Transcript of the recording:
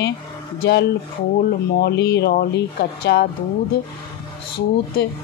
जल, फूल, मौली, रौली, कच्चा दूध, सूत।